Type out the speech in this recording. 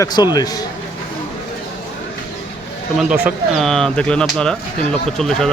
140। সমান দর্শক, দেখলেন আপনারা 3,40,000।